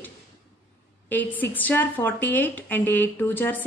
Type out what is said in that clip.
8 6 are 48 and 8 2 are.